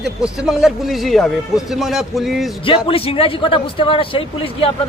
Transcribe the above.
যে পশ্চিমবাংলার পুলিশই যাবে, পশ্চিমবাংলার পুলিশ। যে পুলিশ ইংরাজি কথা বুঝতে পারে না, সেই পুলিশ গিয়ে আপনাদের।